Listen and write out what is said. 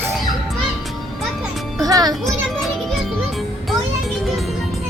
Bakın. Ha. Buradan böyle gidiyorsunuz. Oradan geçiyorsunuz.